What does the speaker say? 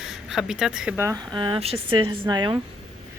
Habitat chyba wszyscy znają.